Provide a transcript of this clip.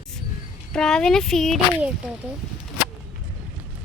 പ്രാവിനെ ഫീഡ് ചെയ്യട്ടോ അത്.